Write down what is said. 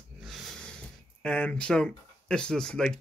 So this is like